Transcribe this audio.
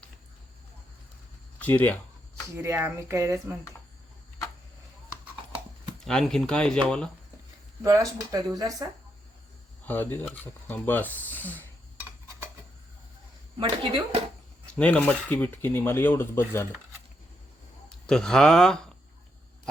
चिऱ्या. चिऱ्या, मी कैऱ्याच म्हणते. आणखीन काय जेवायला? डोळाश बुकटा देऊ जरसा. हा, दे जरासं. हा, बस. मटकी देऊ? नाही ना, मटकी बिटकी नाही, मला एवढंच बस झालं. तर हा.